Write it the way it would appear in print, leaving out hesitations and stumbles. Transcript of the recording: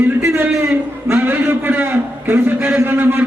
ನಿಟ್ಟಿನಲ್ಲಿ ನಾವೆಲ್ಲರೂ ಕೂಡ ಕೆಲಸ ಕಾರ್ಯಗಳನ್ನ.